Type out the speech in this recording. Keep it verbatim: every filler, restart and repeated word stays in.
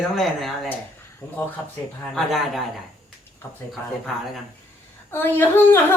ต้องแล่หน่อยนะแล่ ผมขอขับเสพา อ่ะได้ได้ได้ ขับเสพา ขับเสพาแล้วกัน เออยัง